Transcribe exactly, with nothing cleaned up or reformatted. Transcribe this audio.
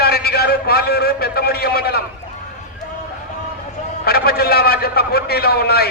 రెడ్డి గారు, పాలూరు, పెద్దముడియం మండలం, కడప జిల్లా వారి జత పోటీలో ఉన్నాయి.